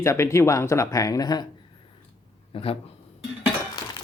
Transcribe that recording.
จะเป็นที่วางสำหรับแผงนะฮะ นะครับ